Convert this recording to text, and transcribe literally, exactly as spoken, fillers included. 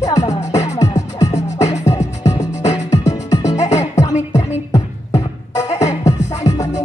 Come on, come on, come on. Eh, eh, yummy, yummy. Eh, eh, shine.